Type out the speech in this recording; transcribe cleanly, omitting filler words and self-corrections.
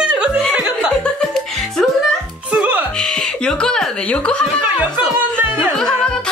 センチなかった。すごくない？すごい。横だよね。横幅が横問題だよね。横幅が。